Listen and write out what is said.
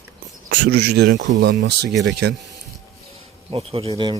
Sürücülerin kullanması gereken motor yeleğimiz.